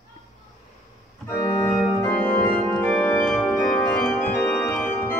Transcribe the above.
(no speech)